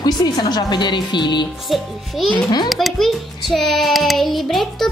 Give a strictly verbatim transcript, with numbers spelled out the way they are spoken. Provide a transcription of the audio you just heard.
Qui si iniziano già a vedere i fili. Sì, i fili. Mm-hmm. Poi qui c'è il libretto.